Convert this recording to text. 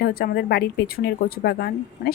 এটা হচ্ছে আমাদের বাড়ির পেছনের কচু বাগান, মানে।